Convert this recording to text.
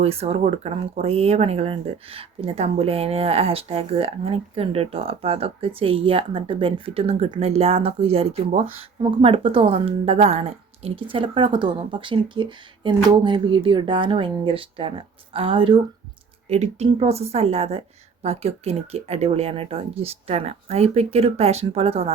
Voice over കൊടുക്കണം, കുറേ പണികളുണ്ട്. പിന്നെ തമ്പുലൈന്, ഹാഷ്ടാഗ് അങ്ങനെയൊക്കെ ഉണ്ട് കേട്ടോ. അപ്പോൾ അതൊക്കെ ചെയ്യുക, എന്നിട്ട് ബെനിഫിറ്റൊന്നും കിട്ടണില്ല എന്നൊക്കെ വിചാരിക്കുമ്പോൾ നമുക്ക് മടുപ്പ് തോന്നേണ്ടതാണ്. എനിക്ക് ചിലപ്പോഴൊക്കെ തോന്നും. പക്ഷെ എനിക്ക് എന്തോ ഇങ്ങനെ വീഡിയോ ഇടാൻ ഭയങ്കര ഇഷ്ടമാണ്. ആ ഒരു എഡിറ്റിംഗ് പ്രോസസ്സ് അല്ലാതെ ബാക്കിയൊക്കെ എനിക്ക് അടിപൊളിയാണ് കേട്ടോ. എനിക്കിഷ്ടമാണ്. ഇപ്പോൾ എനിക്കൊരു പാഷൻ പോലെ തോന്നാം.